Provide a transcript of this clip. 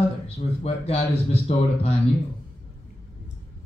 Others with what God has bestowed upon you.